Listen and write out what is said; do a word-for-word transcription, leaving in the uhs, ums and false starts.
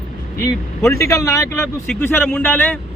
ఈ పొలిటికల్ నాయకులకు సిగ్గుశరం ఉండాలి.